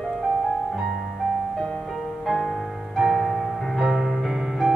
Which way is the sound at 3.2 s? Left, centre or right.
Centre.